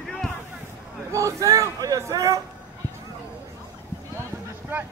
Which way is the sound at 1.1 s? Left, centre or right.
Right.